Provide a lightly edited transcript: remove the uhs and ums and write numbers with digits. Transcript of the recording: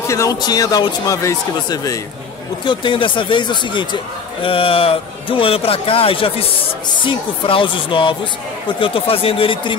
Que não tinha da última vez que você veio? O que eu tenho dessa vez é o seguinte, de um ano para cá eu já fiz 5 Frausios novos, porque eu estou fazendo ele